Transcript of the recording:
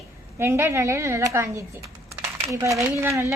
ரெண்டே நாளையில் நல்லா காஞ்சிருச்சு. இப்போ வெயில் தான் நல்லா.